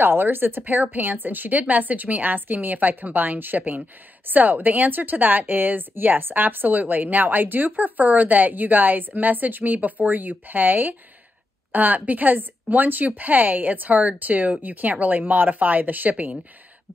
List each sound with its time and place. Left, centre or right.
0.0 s speech: right